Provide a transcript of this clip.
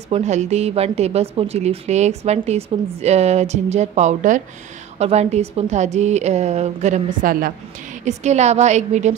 हल्दी, 1 tablespoon chilli flakes, 1 teaspoon ginger powder और 1 teaspoon था जी गरम मसाला। इसके अलावा एक मीडियम।